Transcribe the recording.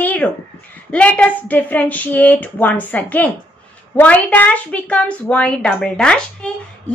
0. Let us differentiate once again. Y dash becomes y double dash.